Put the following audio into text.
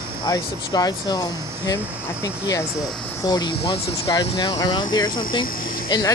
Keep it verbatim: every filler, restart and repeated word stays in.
I subscribe to um, him. I think he has uh, forty-one subscribers now, around there or something. And I